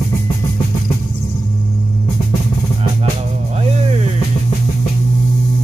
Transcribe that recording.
Nah, kalau.